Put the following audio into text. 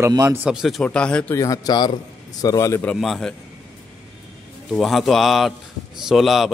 ब्रह्मांड सबसे छोटा है तो यहाँ 4 सर वाले ब्रह्मा है, तो वहाँ तो 8, 16,